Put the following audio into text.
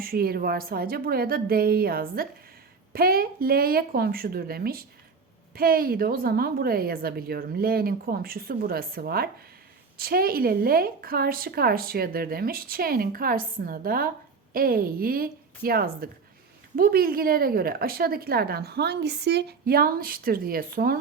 Yeri var sadece. Buraya da D'yi yazdık. P L'ye komşudur demiş. P'yi de o zaman buraya yazabiliyorum. L'nin komşusu burası var. Ç ile L karşı karşıyadır demiş. Ç'nin karşısına da E'yi yazdık. Bu bilgilere göre aşağıdakilerden hangisi yanlıştır diye sormuş.